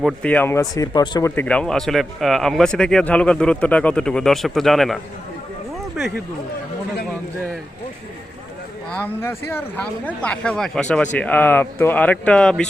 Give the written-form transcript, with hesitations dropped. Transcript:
আমগাছির পার্শ্ববর্তী গ্রাম। আসলে আমগাছি থেকে ঝালুকার দূরত্বটা কতটুকু দর্শক তো জানে না। ও বেশি দূর, মনে করেন যে আমগাছি আর ঝালুকাই পাশাপাশি। পাশাপাশি। তো আরেকটা বিষয়।